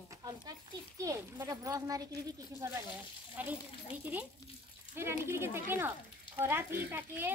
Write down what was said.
ହଲକା ଟିକେ ମାନେ ବ୍ରସ୍ ମାରିକିରି ବି କିଛି କରବାର ନାଇଁ, ଖାଲି ଧୋଇକିରି ଫେର୍ ଆନିକିରି କେତେ କେନ ଖରା ଥି ତାକେ।